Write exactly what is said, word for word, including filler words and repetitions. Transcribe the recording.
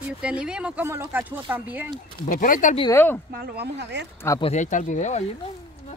Y usted ni vimos cómo lo cachó también. Pues, pero ahí está el video. Más lo vamos a ver. Ah, pues sí, ahí está el video, ahí no, no.